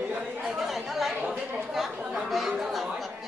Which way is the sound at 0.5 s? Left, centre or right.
Centre.